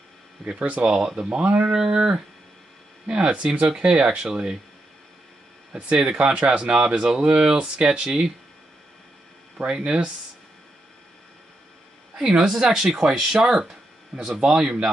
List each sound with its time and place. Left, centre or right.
0.4 s speech: centre
0.8 s speech: right
5.7 s speech: right
9.7 s speech: right
12.2 s speech: centre